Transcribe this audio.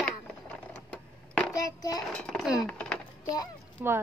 What?